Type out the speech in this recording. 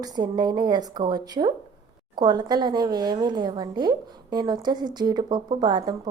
ఎన్నైనా వేసుకోవచ్చు. కొలతలు అనేవి ఏమీ లేవండి. నేను వచ్చేసి జీడిపప్పు, బాదం పప్పు.